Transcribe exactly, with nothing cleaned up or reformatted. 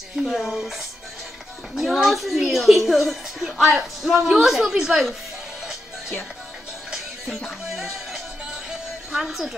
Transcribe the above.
Heels. Yours is heels. I my mum said- Yours will be both. Yeah. Say that I Pants or